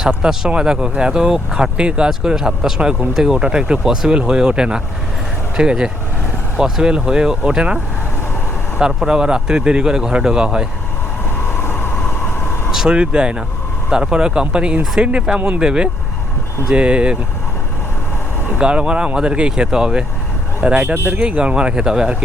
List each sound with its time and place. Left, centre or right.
0.2 s speech: centre
8.8 s speech: centre
11.6 s vehicle: left
12.7 s speech: centre
18.5 s speech: centre
20.8 s speech: right
21.2 s speech: centre